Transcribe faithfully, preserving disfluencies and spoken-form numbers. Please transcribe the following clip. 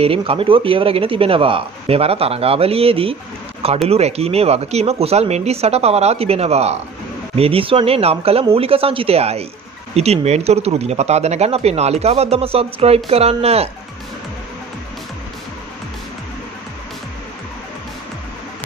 තේරීම් කමිටුව පියවරගෙන තිබෙනවා. මෙවර තරඟාවලියේදී කඩලු රැකීමේ වගකීම කුසල් මෙන්ඩිස් හට පවරා තිබෙනවා. මේ දිස්වන්නේ නම් කළ මූලික සංචිතයයි. ඉතින් මෙවැනි තොරතුරු දිනපතා දැනගන්න අපේ නාලිකාව අදම සබ්ස්ක්‍රයිබ් කරන්න.